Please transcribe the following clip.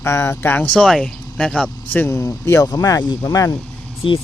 กลางซอยนะครับ ซึ่งเลี้ยวเข้ามาอีกประมาณ